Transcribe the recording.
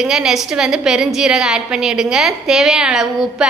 Next வந்து பெருஞ்சீரகம் add பண்ணிவிடுங்க. தேவையான அளவு உப்பு.